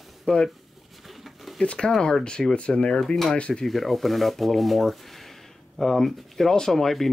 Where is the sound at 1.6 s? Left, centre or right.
Centre.